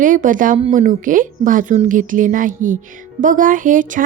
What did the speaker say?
बदाम मनुके भाजून घेतले नाही. बघा, हे छान.